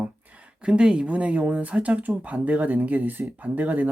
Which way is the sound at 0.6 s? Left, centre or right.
Right.